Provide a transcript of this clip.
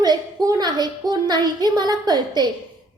कोण आहे कोण नाही हे मला कळते.